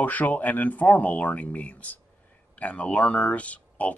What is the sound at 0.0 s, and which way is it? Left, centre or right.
Speech, left.